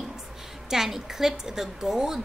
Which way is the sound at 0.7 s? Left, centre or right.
Centre.